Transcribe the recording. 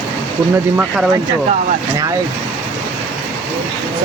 पूर्ण दिमाग खराब आहे तो. आणि हा एक.